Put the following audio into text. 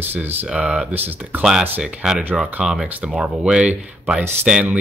This is the classic How to Draw Comics the Marvel Way by Stan.